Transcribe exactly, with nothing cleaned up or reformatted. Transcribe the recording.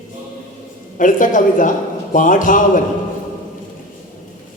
അടുത്ത കവിത പാഠാവലി.